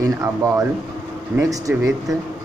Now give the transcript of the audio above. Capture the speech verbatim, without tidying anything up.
In a bowl mixed with.